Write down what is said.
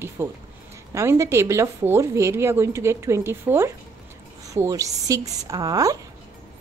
24. Now in the table of 4, where we are going to get 24? 4 6 are